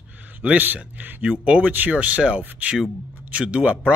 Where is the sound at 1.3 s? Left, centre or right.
Right.